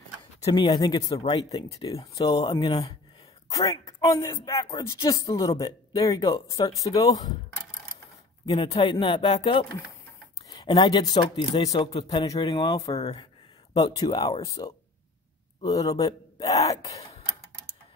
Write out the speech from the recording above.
To me, I think it's the right thing to do. So I'm gonna crank on this backwards just a little bit. There you go. Starts to go. Gonna tighten that back up. And I did soak these. They soaked with penetrating oil for about 2 hours. So a little bit back.